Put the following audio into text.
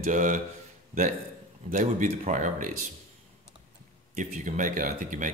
That they would be the priorities. If you can make it, I think you make.